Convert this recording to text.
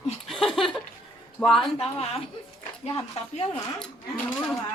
หวาน ตาหวาน อย่าทำตาเปรี้ยวนะ ตาหวาน